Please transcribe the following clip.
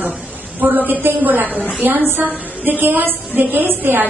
Por lo que tengo la confianza de que este año.